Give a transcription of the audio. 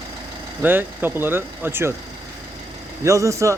Ve kapıları açıyor. Yazınsa.